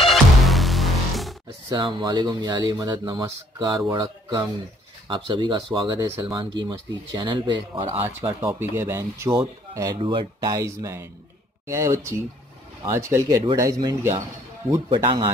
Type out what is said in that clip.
अस्सलाम वालेकुम या अली मदद, नमस्कार, वड़क्कम। आप सभी का स्वागत है सलमान की मस्ती चैनल पे। और आज का टॉपिक है बहनचोद एडवर्टाइजमेंट। क्या है बच्ची, आजकल के एडवर्टाइजमेंट क्या ऊट पटांग।